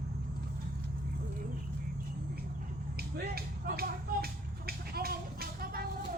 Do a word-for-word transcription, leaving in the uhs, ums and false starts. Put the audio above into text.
เฮ้ยเอามาเอาเอาเอาเข้าบ้าน.